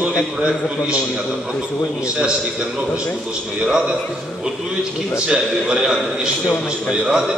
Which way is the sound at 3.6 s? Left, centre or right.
Centre.